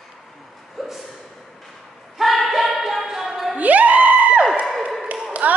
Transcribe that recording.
Oops. Jump, jump, jump, jump. Yeah!